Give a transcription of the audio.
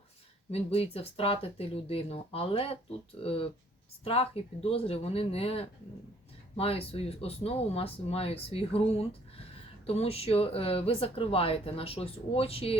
Він боїться втратити людину, але тут страх і підозри, вони не мають свою основу, мають свій ґрунт, тому що ви закриваєте на щось очі.